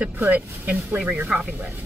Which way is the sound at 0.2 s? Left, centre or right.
Right.